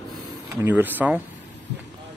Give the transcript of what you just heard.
Універсал.